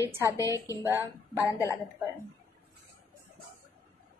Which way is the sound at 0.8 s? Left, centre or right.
Centre.